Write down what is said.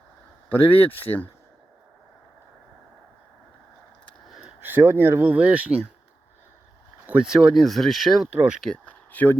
Привіт всім! Сьогодні рву вишні. Хоч сьогодні згрішив трошки. Сьогодні.